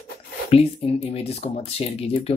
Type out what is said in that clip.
Please in images को मत share कीजिए, क्योंकि।